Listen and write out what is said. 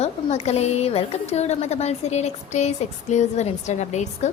மக்களே, welcome to நம்ம Tamil serial express exclusive instant அப்டேட்ஸ்க்கு.